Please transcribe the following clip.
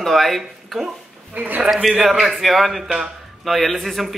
Hay, ¿cómo? Video reacción. Video reacción y todo. No, ya les hice un